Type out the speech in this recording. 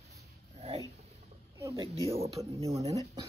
All right, no big deal. We're putting a new one in it.